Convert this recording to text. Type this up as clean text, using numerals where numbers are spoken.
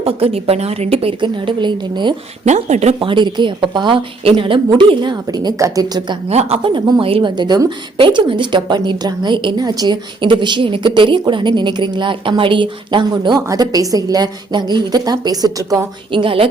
பக்கம் நிப்பனா, ரெண்டு பேருக்கு நடுவில் நின்று நான் பண்ற பாடு இருக்கே அப்பப்பா, என்னால முடியல அப்படின்னு கத்திட்டு இருக்காங்க. அப்ப நம்ம மயில் வந்ததும் பேச்சை வந்து ஸ்டாப் பண்ணிடுறாங்க. என்னாச்சு, இந்த விஷயம் எனக்கு தெரியக்கூடாதுன்னு நினைக்கிறீங்களா? அம்மாடி, நாங்க ஒன்றும் அதை பேச இல்லை, நாங்க இதைத்தான் பேசிட்டு இருக்கோம். இங்கால.